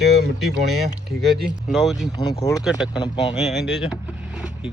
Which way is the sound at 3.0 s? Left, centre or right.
Centre.